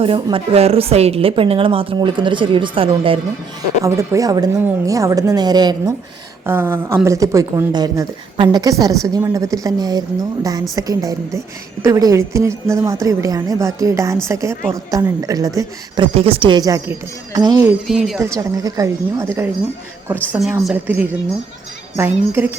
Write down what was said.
വേറൊരു സൈഡിൽ പെണ്ണുങ്ങൾ മാത്രം കുളിക്കുന്നൊരു ചെറിയൊരു സ്ഥലം ഉണ്ടായിരുന്നു. അവിടെ പോയി അവിടെ നിന്ന് മുങ്ങി അവിടെ നിന്ന് നേരെയായിരുന്നു അമ്പലത്തിൽ പോയിക്കൊണ്ടുണ്ടായിരുന്നത്. പണ്ടൊക്കെ സരസ്വതി മണ്ഡപത്തിൽ തന്നെയായിരുന്നു ഡാൻസൊക്കെ ഉണ്ടായിരുന്നത്. ഇപ്പോൾ ഇവിടെ എഴുത്തിനിരുത്തുന്നത് മാത്രം ഇവിടെയാണ്. ബാക്കി ഡാൻസൊക്കെ പുറത്താണ് ഉള്ളത്, പ്രത്യേക സ്റ്റേജ് ആക്കിയിട്ട്. അങ്ങനെ എഴുത്തിനിരുത്തൽ ചടങ്ങൊക്കെ കഴിഞ്ഞു. അത് കഴിഞ്ഞ് കുറച്ച് സമയം അമ്പലത്തിലിരുന്നു. ഭയങ്കര.